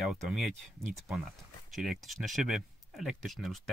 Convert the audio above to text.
Auto mieć, nic ponad. Czyli elektryczne szyby, elektryczne lusterka.